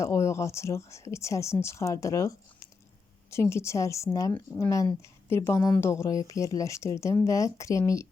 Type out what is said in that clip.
Oyuq açırıq, içərisini çıxardırıq. Çünki içərisinə mən bir banan doğrayıb yerləşdirdim və kremi.